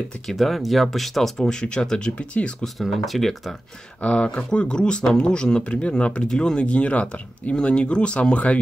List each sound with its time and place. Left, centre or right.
0.3 s speech: centre
1.5 s speech: centre
2.8 s speech: centre
4.0 s speech: left